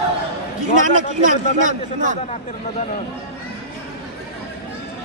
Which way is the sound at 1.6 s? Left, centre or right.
Right.